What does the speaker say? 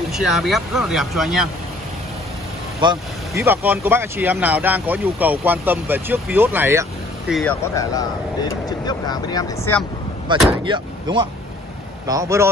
Chia ABS rất là đẹp cho anh em. Vâng, quý bà con cô bác anh chị em nào đang có nhu cầu quan tâm về chiếc Vios này ạ, thì có thể là đến trực tiếp cửa hàng bên em để xem và trải nghiệm, đúng không ạ? Đó, vừa rồi.